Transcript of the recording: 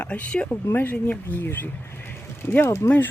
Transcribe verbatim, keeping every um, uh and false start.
А ще обмеження в їжі. Я обмежую.